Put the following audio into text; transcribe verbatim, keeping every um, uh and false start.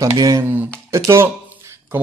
También, esto, como